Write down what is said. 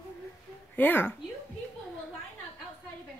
Yeah. You people will line up outside of a